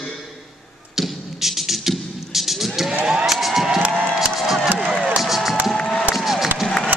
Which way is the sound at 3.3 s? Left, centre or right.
Centre.